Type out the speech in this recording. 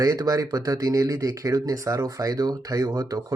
રૈયતવારી પદ્ધતિને લીધે ખેડૂતને સારો ફાયદો થયો હતો.